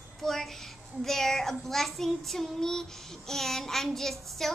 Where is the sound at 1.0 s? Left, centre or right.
Centre.